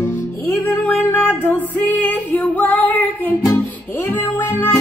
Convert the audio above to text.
Even when I don't see it, you're working. Even when I